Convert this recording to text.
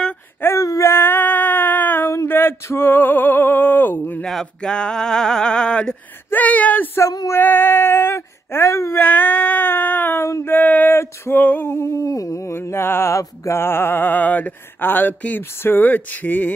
around the throne of God. They are somewhere around the throne of God. I'll keep searching.